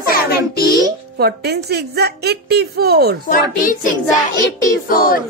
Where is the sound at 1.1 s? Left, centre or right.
Right.